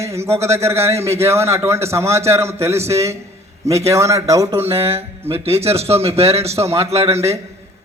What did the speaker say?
ఇంకొక దగ్గర కానీ మీకు ఏమైనా అటువంటి సమాచారం తెలిసి మీకేమైనా డౌట్ ఉన్నా మీ టీచర్స్తో మీ పేరెంట్స్తో మాట్లాడండి.